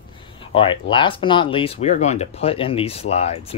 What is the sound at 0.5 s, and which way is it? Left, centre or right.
Speech, centre.